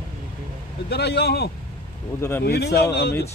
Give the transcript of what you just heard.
इधर आइयो हो। उधर अमित साहब, अमित।